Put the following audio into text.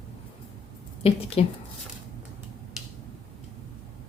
Etki.